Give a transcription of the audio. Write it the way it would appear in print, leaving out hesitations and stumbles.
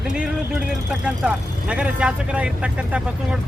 ನೀರು ದುಡಿದಿರ್ತಕ್ಕಂಥ ನಗರ ಶಾಸಕರಾಗಿರ್ತಕ್ಕಂಥ ಬಸವನಗೌಡ.